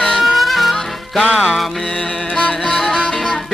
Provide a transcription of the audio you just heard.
Come in.